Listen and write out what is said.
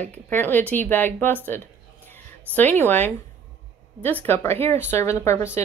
Apparently a tea bag busted. So anyway, this cup right here is serving the purpose it